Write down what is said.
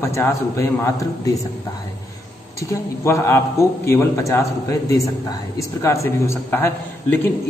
50 रुपये मात्र दे सकता है। ठीक है, वह आपको केवल 50 रुपये दे सकता है, इस प्रकार से भी हो सकता है। लेकिन।